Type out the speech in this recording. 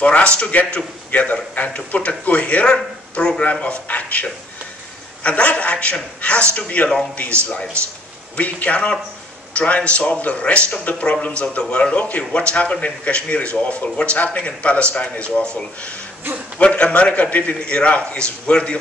For us to get together and to put a coherent program of action. And that action has to be along these lines. We cannot try and solve the rest of the problems of the world. Okay, what's happened in Kashmir is awful. What's happening in Palestine is awful. What America did in Iraq is worthy of